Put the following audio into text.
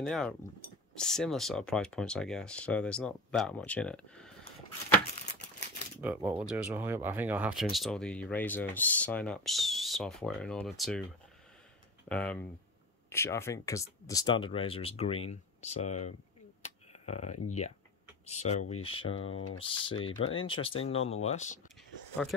They are similar sort of price points, I guess, so there's not that much in it. But what we'll do is we'll hook up. I think I'll have to install the Razer Synapse software in order to, I think, because the standard Razer is green, so yeah. So we shall see. But interesting nonetheless. Okay.